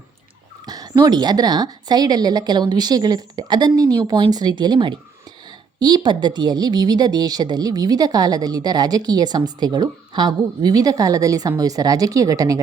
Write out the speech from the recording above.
ನೋಡಿ, ಅದರ ಸೈಡಲ್ಲೆಲ್ಲ ಕೆಲವೊಂದು ವಿಷಯಗಳಿರ್ತದೆ, ಅದನ್ನೇ ನೀವು ಪಾಯಿಂಟ್ಸ್ ರೀತಿಯಲ್ಲಿ ಮಾಡಿ. ಈ ಪದ್ಧತಿಯಲ್ಲಿ ವಿವಿಧ ದೇಶದಲ್ಲಿ ವಿವಿಧ ಕಾಲದಲ್ಲಿದ್ದ ರಾಜಕೀಯ ಸಂಸ್ಥೆಗಳು ಹಾಗೂ ವಿವಿಧ ಕಾಲದಲ್ಲಿ ಸಂಭವಿಸಿದ ರಾಜಕೀಯ ಘಟನೆಗಳ.